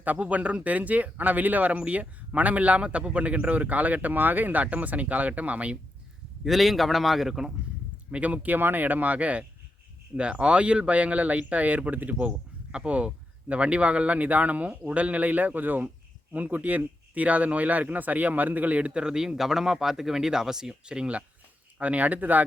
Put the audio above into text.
தப்பு பண்ணுறோன்னு தெரிஞ்சு ஆனால் வெளியில் வர முடிய மனமில்லாமல் தப்பு பண்ணுகின்ற ஒரு காலகட்டமாக இந்த அட்டம சனி காலகட்டம் அமையும். இதுலேயும் கவனமாக இருக்கணும். மிக முக்கியமான இடமாக இந்த ஆயுள் பயங்களை லைட்டாக ஏற்படுத்திட்டு போகும். அப்போது இந்த வண்டி வாகனம்லாம் நிதானமும் உடல்நிலையில் கொஞ்சம் முன்கூட்டியே தீராத நோயெல்லாம் இருக்குன்னா சரியாக மருந்துகள் எடுத்துறதையும் கவனமாக பார்த்துக்க வேண்டியது அவசியம். சரிங்களா? அதனை அடுத்ததாக.